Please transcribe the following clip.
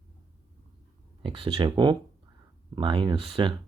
X제곱 마이너스.